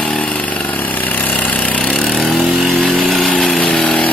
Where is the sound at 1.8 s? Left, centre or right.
Centre.